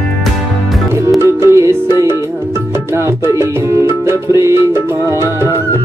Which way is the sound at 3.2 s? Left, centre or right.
Right.